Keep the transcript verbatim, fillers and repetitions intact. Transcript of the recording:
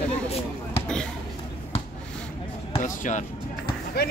दस चार।